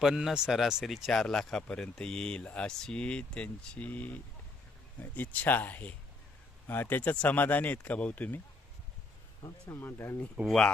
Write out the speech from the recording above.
उत्पन्न सरासरी 4 लाखापर्यंत येईल अशी त्यांची इच्छा आहे. त्याच्यात समाधानी आहेत का भाऊ तुम्ही? हो, समाधानी. वा.